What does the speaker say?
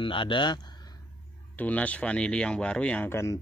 Ada tunas vanili yang baru yang akan